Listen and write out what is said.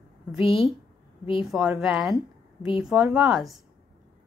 V, V for van, V for vase.